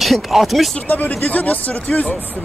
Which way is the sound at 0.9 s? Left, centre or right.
Left.